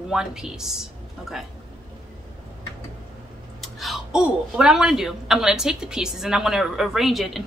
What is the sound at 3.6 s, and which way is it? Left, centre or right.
A woman's voice, centre.